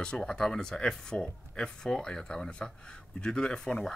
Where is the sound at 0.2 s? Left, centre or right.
Centre.